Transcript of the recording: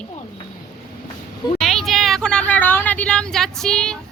এই যে এখন আমরা রওনা দিলাম, যাচ্ছি।